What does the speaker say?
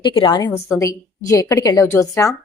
ఇంటికి రానే వస్తుంది. ఎక్కడికెళ్ళావు జ్యోత్స్న?